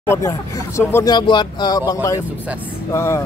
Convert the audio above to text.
Supportnya buat Bang Baim. Sukses.